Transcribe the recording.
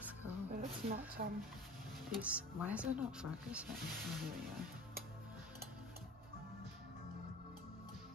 Cool. But it's not, These, why is it not focusing? Oh, there we go.